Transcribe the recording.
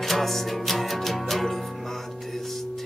Cussing and a note of my distaste.